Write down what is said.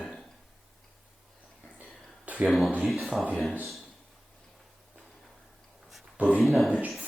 Twoja modlitwa więc powinna być.